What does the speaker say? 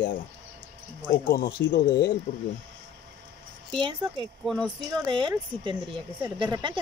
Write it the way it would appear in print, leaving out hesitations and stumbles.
O conocido de él, porque pienso que conocido de él sí tendría que ser. De repente.